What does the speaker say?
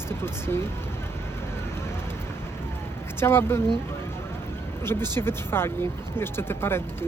Konstytucji. Chciałabym, żebyście wytrwali jeszcze te parę dni.